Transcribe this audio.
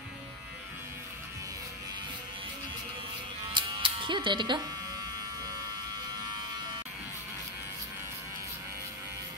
Cute, Edgar.